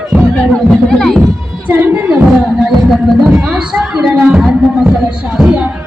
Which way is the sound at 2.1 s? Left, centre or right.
Centre.